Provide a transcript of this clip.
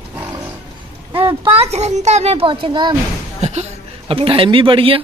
5 घंटा में पहुंचेगा हम। अब टाइम भी बढ़ गया।